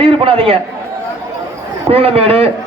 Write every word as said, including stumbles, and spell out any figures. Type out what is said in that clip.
பண்ணாதீங்க. கூலமேடு.